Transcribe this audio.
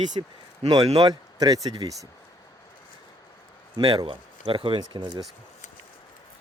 00 38. Миру вам. Верховинський на зв'язку.